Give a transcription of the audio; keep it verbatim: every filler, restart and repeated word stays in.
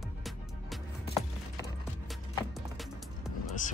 This